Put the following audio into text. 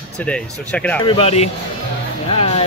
today. So check it out. Everybody. Hi.